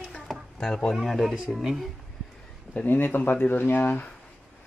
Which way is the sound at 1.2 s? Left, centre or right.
Centre.